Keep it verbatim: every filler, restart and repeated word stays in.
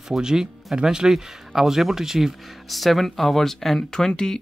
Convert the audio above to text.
four G. And eventually I was able to achieve seven hours and twenty.